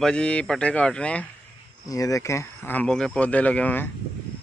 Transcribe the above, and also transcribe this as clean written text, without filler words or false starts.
जी पट्टे काट रहे हैं, ये देखें आंबों के पौधे लगे हुए हैं।